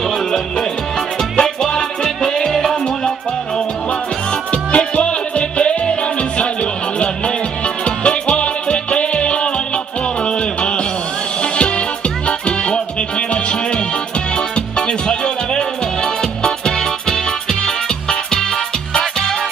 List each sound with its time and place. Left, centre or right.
1.3 s music: left
2.4 s music: centre
4.5 s music: left
7.8 s music: left
12.3 s music: left
14.3 s music: left